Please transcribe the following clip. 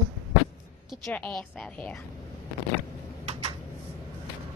Get your ass out here.